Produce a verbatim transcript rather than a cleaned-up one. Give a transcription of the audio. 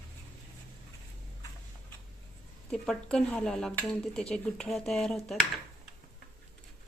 ते पटकन हलावं लागतं, नंतर त्याच्या गुठळ्या तयार होतात.